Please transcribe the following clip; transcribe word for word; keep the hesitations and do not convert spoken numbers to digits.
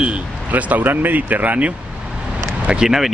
Restaurante Mediterráneo, aquí en Avenida.